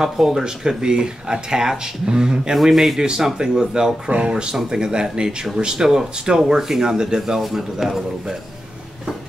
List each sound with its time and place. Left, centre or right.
0.0 s speech: centre
2.5 s a man's voice: centre
7.3 s speech: centre